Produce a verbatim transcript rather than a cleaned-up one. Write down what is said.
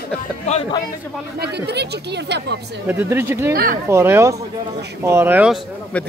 Με την τρίκυκλη ήρθε απόψε. Με την τρίκυκλη, ωραίος, ωραίος. Με